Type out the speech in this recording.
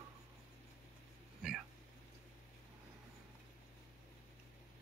Nee.